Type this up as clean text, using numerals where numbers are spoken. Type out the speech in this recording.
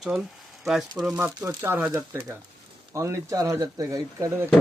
চল, প্রাইস পড়বে মাত্র 4000 টাকা, অনলি 4000 টাকা। ইটকাটের।